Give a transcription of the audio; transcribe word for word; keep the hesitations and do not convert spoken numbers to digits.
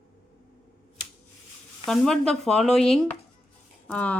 Convert the following.